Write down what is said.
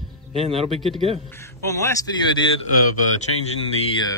And that'll be good to go. Well, in the last video I did of changing the